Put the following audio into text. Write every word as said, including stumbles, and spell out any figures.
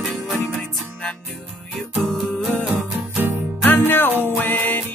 Knew anybody till I knew you. I know when.